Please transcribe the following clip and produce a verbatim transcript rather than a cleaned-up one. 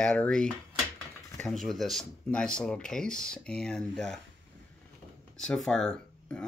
Battery comes with this nice little case, and uh, so far.